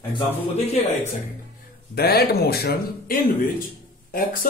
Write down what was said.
Example को देखिएगा एक second. That motion in which